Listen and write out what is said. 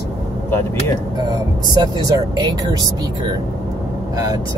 Glad to be here. Seth is our anchor speaker at